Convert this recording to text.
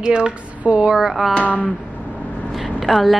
Yolks for